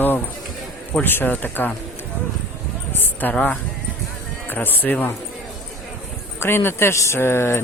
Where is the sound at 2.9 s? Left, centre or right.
Left.